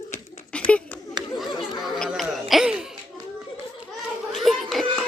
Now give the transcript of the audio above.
नमस्कार घाला.